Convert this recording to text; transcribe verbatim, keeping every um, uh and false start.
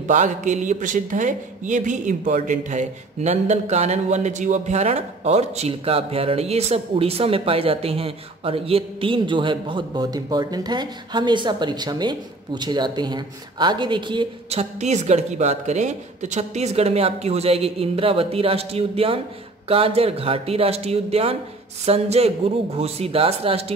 बाघ के लिए प्रसिद्ध है, ये भी इम्पोर्टेंट है। नंदन कानन वन्य जीव अभ्यारण्य और चिल्का अभ्यारण्य, ये सब उड़ीसा में पाए जाते हैं और ये तीन जो है बहुत बहुत इंपॉर्टेंट है, हमेशा परीक्षा में पूछे जाते हैं। आगे देखिए छत्तीसगढ़ की बात करें तो छत्तीसगढ़ में आपकी हो जाएगी इंद्रावती राष्ट्रीय उद्यान, कांजर घाटी राष्ट्रीय उद्यान, संजय गुरु घोसीदास राष्ट्रीय।